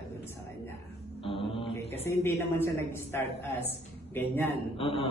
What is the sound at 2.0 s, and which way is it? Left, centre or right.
A man's voice, centre.